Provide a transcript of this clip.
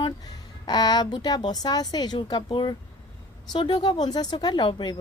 বুটা বচা আছে। এইযোৰ কাপোৰ 1450 টকাত ল'ব পাৰিব।